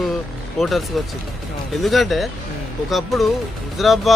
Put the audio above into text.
ఓటర్స్కి వచ్చింది. ఎందుకంటే ఒకప్పుడు హుజురాబాద్.